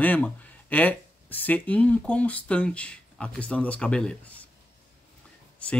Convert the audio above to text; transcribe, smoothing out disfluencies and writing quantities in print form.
É ser inconstante a questão das cabeleiras. Ser